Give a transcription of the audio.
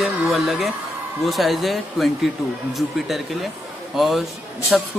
है वो अलग है, वो साइज़ है 22 जुपिटर के लिए। और सब।